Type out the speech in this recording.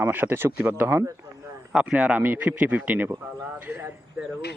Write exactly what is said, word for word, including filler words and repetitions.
আমার সাথে চুক্তিবদ্ধ হন, আপনি আর আমি ফিফটি ফিফটি নেব।